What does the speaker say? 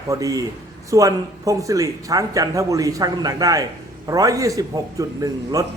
พอดี ส่วนพงศิริช้างจันทบุรีชั่งน้ำหนักได้ 126.1 ลด